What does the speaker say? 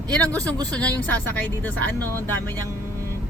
Yan ang gustong-gusto niya, yung sasakay dito sa ano, ang dami niyang.